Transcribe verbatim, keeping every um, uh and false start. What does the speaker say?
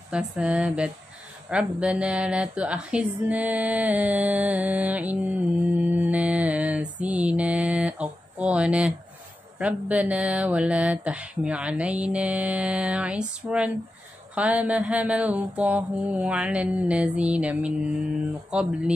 اكتسبت. ربنا لا تؤاخذنا إن نسينا أو أخطأنا. ربنا ولا تحمل علينا إصرا كما حملته على الذين من قبلنا.